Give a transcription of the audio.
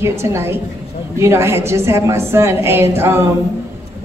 Here tonight. You know, I had just had my son, and